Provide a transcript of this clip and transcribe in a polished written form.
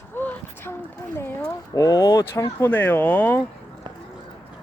창포네요. 오, 창포네요.